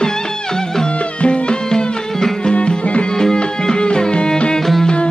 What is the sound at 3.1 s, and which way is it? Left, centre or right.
Music, left.